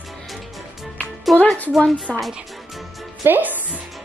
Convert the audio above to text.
Well, that's one side. This